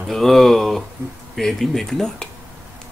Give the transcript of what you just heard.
Oh, maybe, maybe not.